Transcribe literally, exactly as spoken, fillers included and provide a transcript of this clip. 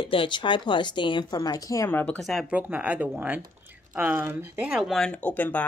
The tripod stand for my camera because I broke my other one. Um, they had one open box.